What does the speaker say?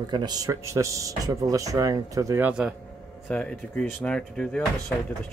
We're going to swivel this round to the other 30 degrees now to do the other side of the